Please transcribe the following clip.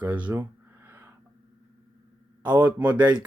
Покажу. А от модель.